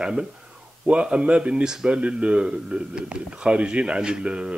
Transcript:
العمل. وأما بالنسبة للخارجين عن.